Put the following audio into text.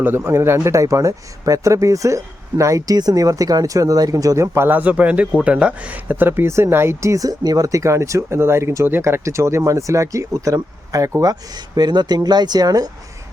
ഉള്ളതും, അങ്ങനെ രണ്ട് ടൈപ്പാണ്. അപ്പോൾ എത്ര പീസ് നൈറ്റീസ് നിവർത്തി കാണിച്ചു എന്നതായിരിക്കും ചോദ്യം. പലാസോ പാൻറ് കൂട്ടണ്ട, എത്ര പീസ് നൈറ്റീസ് നിവർത്തി കാണിച്ചു എന്നതായിരിക്കും ചോദ്യം. കറക്റ്റ് ചോദ്യം മനസ്സിലാക്കി ഉത്തരം അയക്കുക. വരുന്ന തിങ്കളാഴ്ചയാണ്.